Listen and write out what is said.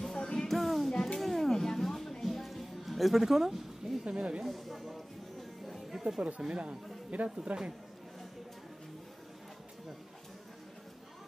God damn. It's pretty cool, no? Sí, se mira bien. Poquito, pero se mira. Mira tu traje.